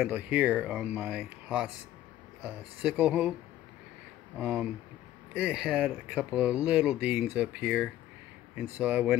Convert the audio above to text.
Handle here on my Haas sickle hoe. It had a couple of little dings up here, and so I went